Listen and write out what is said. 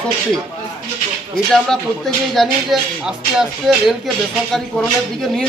সত্যি এটা আমরা প্রত্যেকেই জানি যে আস্তে আস্তে রেলকে বেসরকারিকরণের দিকে নিয়ে।